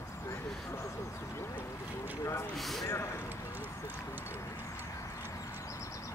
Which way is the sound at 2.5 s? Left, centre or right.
Centre.